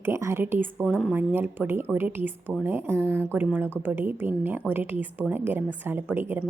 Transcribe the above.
അര ടീസ്പൂണ് മഞ്ഞൾപ്പൊടി, 1 ടീസ്പൂണ് കുരുമുളക് പൊടി, പിന്നെ 1 ടീസ്പൂണ് ഗരം മസാലപ്പൊടി. ഗരം